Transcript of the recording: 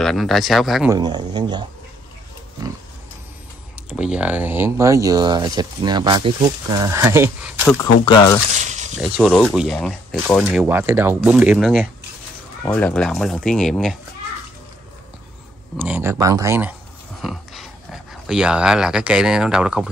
Là nó đã 6 tháng 10 ngày khán giả. Bây giờ Hiển mới vừa xịt ba cái thuốc thuốc hữu cơ để xua đuổi bụi dạng thì coi hiệu quả tới đâu, bướm đêm nữa nghe. Mỗi lần làm mỗi lần thí nghiệm nghe. Nè các bạn thấy nè. Bây giờ là cái cây này nó đâu nó không.